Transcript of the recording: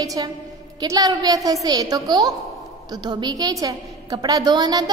છે, કેટલા રૂપિયા થશે એ તો કહો. તો ધોબી કહે છે, કપડાં ધોવાના.